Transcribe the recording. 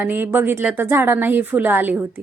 आणि बघितलं तर झाडांना ही फुलं आली होती.